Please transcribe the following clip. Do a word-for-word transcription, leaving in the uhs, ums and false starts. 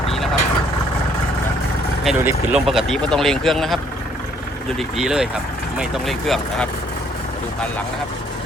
ดีนะครับ ให้ดูลิกขึ้นลงปกติไม่ต้องเร่งเครื่องนะครับ ดูลิกดีเลยครับ ไม่ต้องเร่งเครื่องนะครับ มาดูผ่านหลังนะครับ